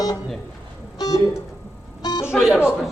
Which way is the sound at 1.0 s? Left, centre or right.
Left.